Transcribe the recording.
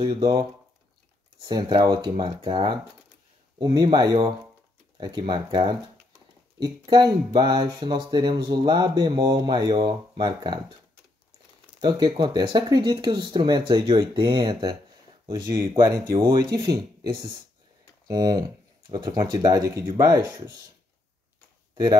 E o Dó central aqui marcado, o Mi maior aqui marcado, e cá embaixo nós teremos o Lá bemol maior marcado. Então o que acontece? Acredito que os instrumentos aí de 80, os de 48, enfim, esses com outra quantidade aqui de baixos, terá.